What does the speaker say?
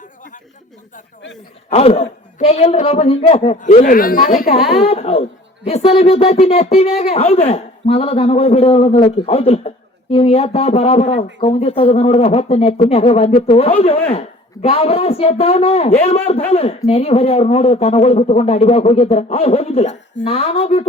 ಹೌದು. ಏ ಇಲ್ರಿ ಲೋಪ ಹಿಂಗ. ಇಲ್ಲ ಇಲ್ಲ. ಅದಕ್ಕ ಹೌದು. ಬಿಸಿಲು ಬಿದ್ದೈತಿ ನೆತ್ತಿ ಮ್ಯಾಗ. ಹೌದ. ಮೊದಲ ದನಗಳು ಬಿಡೋಳಕಿ. ಹೌದಲ್ಲ. ಇವ್ ಎದ್ದ ಬರಾಬರ ಕೌಂದಿ ತೆಗೆದು ನೋಡಿದ ಹೊತ್ತ ನೆತ್ತಿ ಮ್ಯಾಗ ಬಂದಿತ್ತು. ಹೌದು. ಗಾಬರಾಸ್ ಎದ್ದವನ. ಏನ್ ಮಾಡ್ತಾನೆ? ನೆರಿ ಹೊರಿ ಅವ್ರು ನೋಡಿದ ದನಗಳು ಬಿಟ್ಟುಕೊಂಡು ಅಡಿಬ್ಯಾಗ ಹೋಗಿದ್ರ. ಹೌದು, ಹೋಗಿದ್ದಿಲ್ಲ. ನಾನು ಬಿಟ್ಟು.